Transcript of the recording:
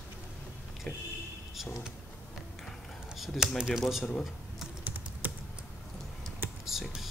Okay, so this is my JBoss server 6.